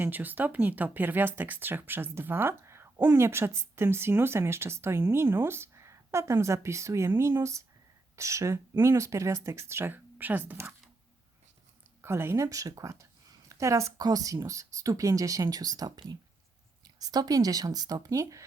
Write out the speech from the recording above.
Stopni to pierwiastek z 3 przez 2. U mnie przed tym sinusem jeszcze stoi minus, zatem zapisuję minus 3, minus pierwiastek z 3 przez 2. Kolejny przykład. Teraz kosinus 150 stopni. 150 stopni.